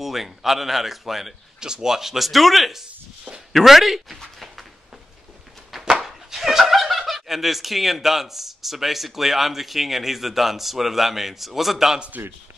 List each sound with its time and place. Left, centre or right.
0.0 s speech: centre
1.6 s speech: centre
4.2 s a sound: centre
6.0 s speech: centre